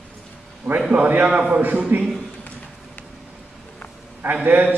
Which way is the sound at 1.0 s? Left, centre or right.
Right.